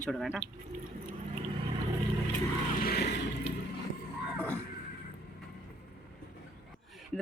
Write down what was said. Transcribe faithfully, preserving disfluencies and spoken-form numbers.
കൊടുക്കാം കേട്ടോ. ഇത്.